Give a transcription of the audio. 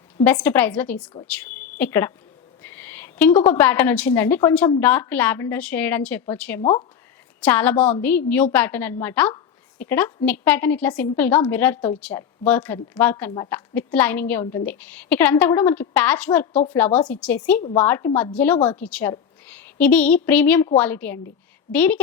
Best ప్రైస్లో తీసుకోవచ్చు. ఇక్కడ ఇంకొక ప్యాటర్న్ వచ్చిందండి. కొంచెం dark lavender shade అని చెప్పొచ్చేమో. చాలా బాగుంది. న్యూ ప్యాటర్న్ అన్నమాట. ఇక్కడ నెక్ ప్యాటర్న్ ఇట్లా సింపుల్ గా మిర్రర్ తో ఇచ్చారు. వర్క్ వర్క్ అన్నమాట. విత్ లైనింగే ఉంటుంది. ఇక్కడ అంతా కూడా మనకి ప్యాచ్ వర్క్ తో ఫ్లవర్స్ ఇచ్చేసి వాటి మధ్యలో వర్క్ ఇచ్చారు. ఇది ప్రీమియం క్వాలిటీ అండి. దీనికి.